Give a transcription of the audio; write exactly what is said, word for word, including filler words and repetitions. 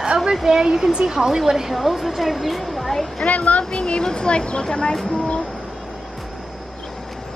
Over there you can see Hollywood Hills, which I really like. And I love being able to like look at my pool.